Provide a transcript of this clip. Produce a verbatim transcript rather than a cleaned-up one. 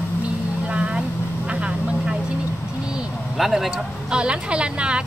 มีร้านอาหารเมืองไทยที่นี่ที่นี่ ร้านอะไรครับ เออร้านไทยลานนา。